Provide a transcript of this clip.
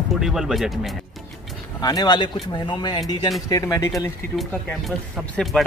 Affordable budget में है। आने वाले कुछ महीनों में Andijan state medical institute का कैंपस सबसे बड़ा।